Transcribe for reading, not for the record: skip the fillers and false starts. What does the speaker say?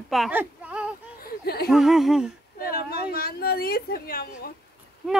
Pa. Pero mamá no dice, mi amor. No.